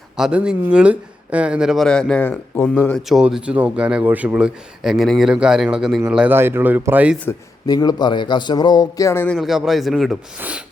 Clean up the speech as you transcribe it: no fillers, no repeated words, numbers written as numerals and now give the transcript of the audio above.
അത് നിങ്ങൾ എന്താ പറയുക, ഒന്ന് ചോദിച്ച് നോക്കുക. നെഗോഷ്യബിൾ എങ്ങനെയെങ്കിലും കാര്യങ്ങളൊക്കെ നിങ്ങളുടേതായിട്ടുള്ളൊരു പ്രൈസ് നിങ്ങൾ പറയുക. കസ്റ്റമർ ഓക്കെ ആണെങ്കിൽ നിങ്ങൾക്ക് ആ പ്രൈസിന് കിട്ടും.